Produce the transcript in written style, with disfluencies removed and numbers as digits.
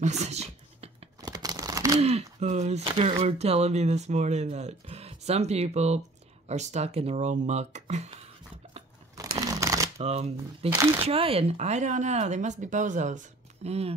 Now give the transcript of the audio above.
Message. Oh, Spirit were telling me this morning that some people are stuck in their own muck. They keep trying. I don't know. They must be bozos. Yeah.